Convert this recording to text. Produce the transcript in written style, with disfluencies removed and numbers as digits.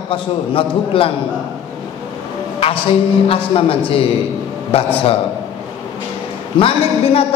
कसो नथुक्लाङ आशै आसमा मान्छे बाँच्छ। मामिक बिना।